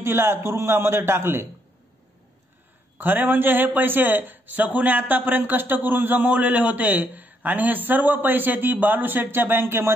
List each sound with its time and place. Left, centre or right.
0.0 s a man's voice: right
3.0 s a man's voice: right